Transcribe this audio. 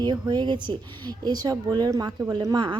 বিয়ে হয়ে গেছি। এসব বলে ওর মাকে বলে, মা।